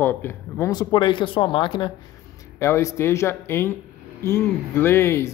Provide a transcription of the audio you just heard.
Cópia. Vamos supor aí que a sua máquina ela esteja em inglês.